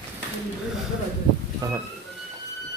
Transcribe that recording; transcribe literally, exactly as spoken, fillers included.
Aha.